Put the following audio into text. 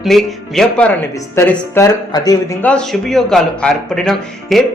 వ్యాపారాన్ని విస్తరిస్తారు. అదేవిధంగా శుభయోగాలు ఏర్పడడం, ఏ